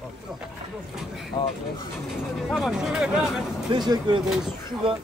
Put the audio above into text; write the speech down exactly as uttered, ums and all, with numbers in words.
Tamam, şöyle devam et. Teşekkür ederiz. Şurada.